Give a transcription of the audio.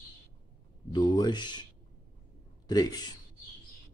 2, 3.